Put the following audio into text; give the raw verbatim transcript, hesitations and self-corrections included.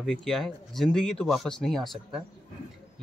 किया है। ज़िंदगी तो वापस नहीं आ सकता।